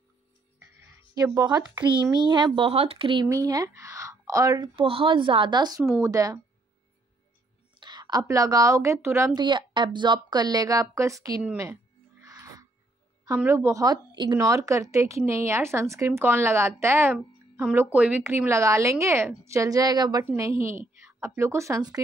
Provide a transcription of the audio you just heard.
ये बहुत क्रीमी है, बहुत क्रीमी है और बहुत ज़्यादा स्मूथ है। आप लगाओगे तुरंत ये एब्जॉर्ब कर लेगा आपका स्किन में। हम लोग बहुत इग्नोर करते हैं कि नहीं यार सनस्क्रीन कौन लगाता है, हम लोग कोई भी क्रीम लगा लेंगे चल जाएगा, बट नहीं, आप लोग को सनस्क्रीन।